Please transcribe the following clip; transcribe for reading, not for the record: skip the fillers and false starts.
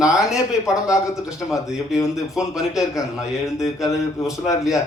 நானே போய் படம் பார்க்கறதுக்கு கஷ்டமாக இருந்தது. எப்படி வந்து ஃபோன் பண்ணிகிட்டே இருக்காங்க. நான் எழுந்து கரு சொன்னார் இல்லையா?